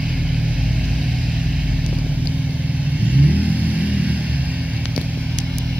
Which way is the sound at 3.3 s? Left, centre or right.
Right.